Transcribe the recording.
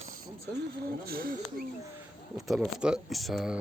O tarafta İsa.